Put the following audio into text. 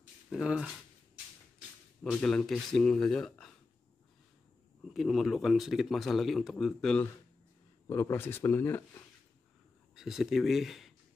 Ya, baru jalan casing saja. Mungkin memerlukan sedikit masa lagi untuk betul-betul beroperasi sepenuhnya. CCTV.